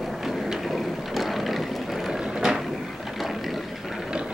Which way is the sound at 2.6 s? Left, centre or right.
Centre.